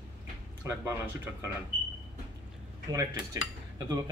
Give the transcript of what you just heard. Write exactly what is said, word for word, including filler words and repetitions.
Like বাংলাদেশের টাটকা ডাল, অনেক টেস্টি। কিন্তু।